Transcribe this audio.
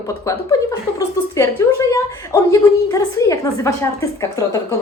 Podkładu, ponieważ po prostu stwierdził, że jego nie interesuje, jak nazywa się artystka, która to wykonuje.